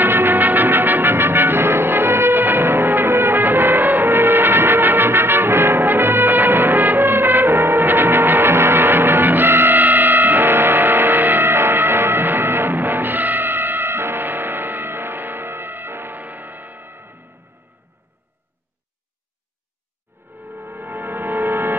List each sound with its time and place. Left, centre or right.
0.0 s music: right
20.4 s music: right